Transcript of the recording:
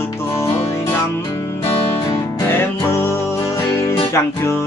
Tôi lắm em ơi, rằng trời.